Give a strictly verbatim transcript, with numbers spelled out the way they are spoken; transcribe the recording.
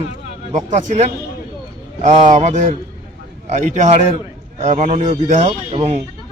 বক্তা ছিলেন আমাদের ইটাহারের মাননীয় বিধায়ক এবং।